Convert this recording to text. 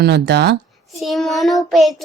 వద్ద సీమోను.